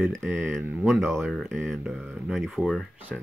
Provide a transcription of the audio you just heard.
And $1.94.